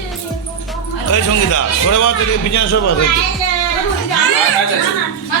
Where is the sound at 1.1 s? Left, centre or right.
Left.